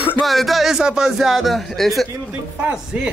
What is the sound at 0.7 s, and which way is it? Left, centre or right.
A man's voice, centre.